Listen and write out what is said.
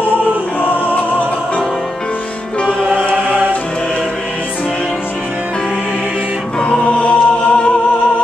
Where there is injury.